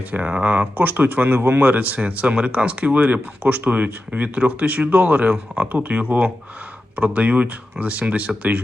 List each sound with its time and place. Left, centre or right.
0.1 s speech: right